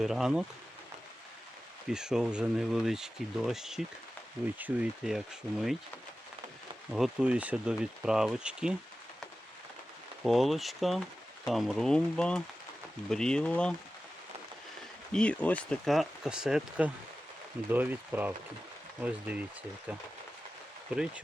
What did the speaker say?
Ранок. Пішов вже невеличкий дощик. Ви чуєте, як шумить. Готуюся до відправочки. Полочка, там румба, брілла. І ось така касетка до відправки. Ось дивіться, яка.